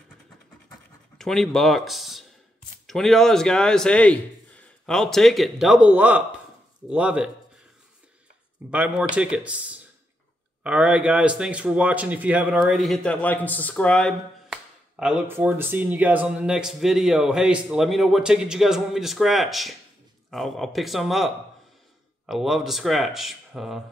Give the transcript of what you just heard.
20 bucks. $20, guys. Hey, I'll take it. Double up. Love it. Buy more tickets. All right, guys. Thanks for watching. If you haven't already, hit that like and subscribe. I look forward to seeing you guys on the next video. Hey, let me know what tickets you guys want me to scratch. I'll pick some up. I love to scratch.